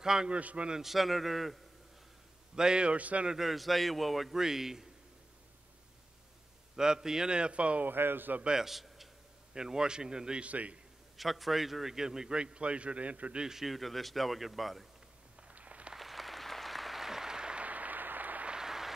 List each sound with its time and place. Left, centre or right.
0.0 s a man's voice: centre
0.3 s a man's voice: right
0.7 s a man's voice: centre
2.5 s a man's voice: centre
3.3 s a man's voice: centre
6.8 s a man's voice: centre
7.8 s speech: right
8.5 s a man's voice: centre; by 10.8 s right
11.1 s a man's voice: centre; by 13.4 s right
13.4 s a man's voice: centre
15.4 s a sound: right
15.9 s applause: centre
17.6 s a sound: right
18.5 s applause: centre